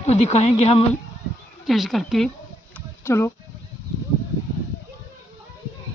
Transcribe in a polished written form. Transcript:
तो दिखाएंगे हम टेस्ट करके। चलो।